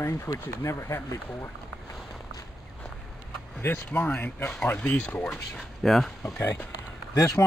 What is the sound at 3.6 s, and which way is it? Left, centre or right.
Speech, left.